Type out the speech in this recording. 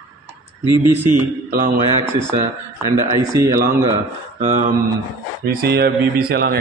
VBC along y-axis and IC along VCA, VBC along.